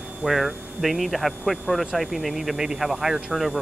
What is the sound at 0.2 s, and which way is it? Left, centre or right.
Speech, centre.